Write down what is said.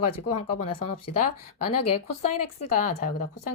가지고 한꺼번에 써놓읍시다. 만약에 코사인 x가, 자, 여기다 코사인.